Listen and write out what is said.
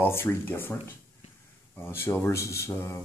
All three different. Silvers is.